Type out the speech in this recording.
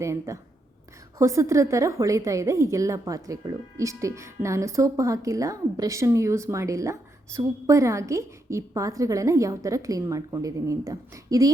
ಅಂತ. ಹೊಸತ್ರ ಥರ ಹೊಳಿತಾ ಇದೆ ಎಲ್ಲ ಪಾತ್ರೆಗಳು. ಇಷ್ಟೇ, ನಾನು ಸೋಪ್ ಹಾಕಿಲ್ಲ, ಬ್ರಷನ್ನು ಯೂಸ್ ಮಾಡಿಲ್ಲ. ಸೂಪರಾಗಿ ಈ ಪಾತ್ರೆಗಳನ್ನು ಯಾವ ಥರ ಕ್ಲೀನ್ ಮಾಡ್ಕೊಂಡಿದ್ದೀನಿ ಅಂತ. ಇದು.